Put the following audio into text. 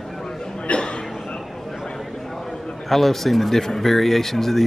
I love seeing the different variations of these.